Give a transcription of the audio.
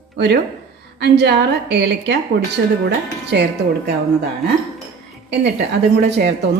ഒരു 5-6 ഏലക്ക പൊടിച്ചത് കൂടെ ചേർത്ത് കൊടുക്കാവുന്നതാണ്. എന്നിട്ട് അതും കൂടെ ചേർത്തൊന്ന്